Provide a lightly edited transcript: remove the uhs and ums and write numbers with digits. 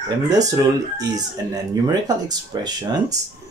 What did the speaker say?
PEMDAS rule is a numerical expressions.